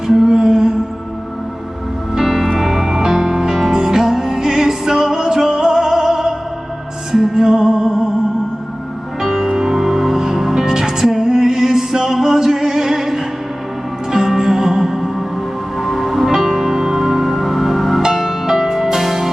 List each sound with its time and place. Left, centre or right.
0.1 s music: centre
2.1 s music: centre
9.2 s music: centre